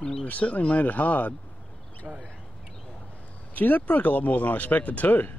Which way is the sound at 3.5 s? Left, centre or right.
Left.